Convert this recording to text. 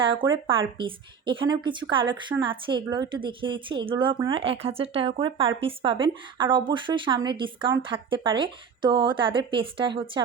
টাকা করে per piece. এখানেও কিছু কালেকশন আছে, এগুলো একটু দেখিয়ে দিচ্ছি। এগুলো আপনারা 1000 টাকা করে পার পিস পাবেন। আর অবশ্যই সামনে ডিসকাউন্ট থাকতে পারে। তো তাদের পেজটায় হচ্ছে।